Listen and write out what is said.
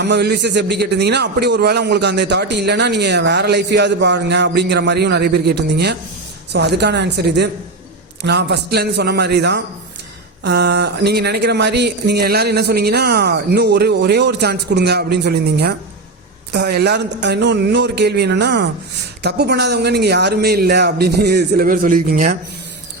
நம்ம வெல்விஷர்ஸ் எப்படி கேட்டிருந்தீங்கன்னா, அப்படி ஒரு வேளை உங்களுக்கு அந்த தாட் இல்லைன்னா நீங்கள் வேறு லைஃபையாவது பாருங்க அப்படிங்கிற மாதிரியும் நிறைய பேர் கேட்டிருந்தீங்க. ஸோ அதுக்கான ஆன்சர் இது. நான் ஃபஸ்ட்லேருந்து சொன்ன மாதிரி தான். நீங்கள் நினைக்கிற மாதிரி நீங்கள் எல்லோரும் என்ன சொன்னீங்கன்னா, இன்னும் ஒரே ஒரு சான்ஸ் கொடுங்க அப்படின்னு சொல்லியிருந்தீங்க. எல்லாரும் இன்னொரு கேள்வி என்னென்னா, தப்பு பண்ணாதவங்க நீங்கள் யாருமே இல்லை அப்படின்னு சில பேர் சொல்லியிருக்கீங்க.